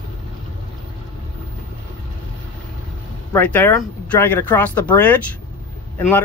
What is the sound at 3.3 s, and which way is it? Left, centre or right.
Speech, centre.